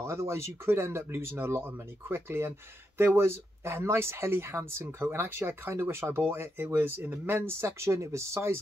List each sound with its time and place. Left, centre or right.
0.0 s speech: right